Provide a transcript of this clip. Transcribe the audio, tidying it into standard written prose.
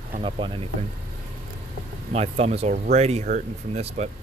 hung up on anything. My thumb is already hurting from this, but